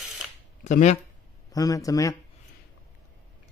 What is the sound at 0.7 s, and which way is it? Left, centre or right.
Speech, left.